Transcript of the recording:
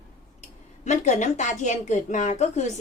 มันเกิดน้ำตาเทียนเกิดมาก็คือ